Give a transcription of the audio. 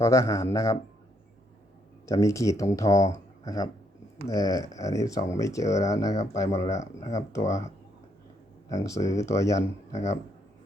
ทอทหารนะครับ จะมีขีดตรงทอนะครับแต่อันนี้ส่องไม่เจอแล้วนะครับ ไปหมดแล้วนะครับ ตัว หนังสือตัวยันนะครับ